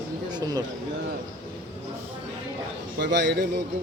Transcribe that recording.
সুন্দর। ভাই, এটা লোক।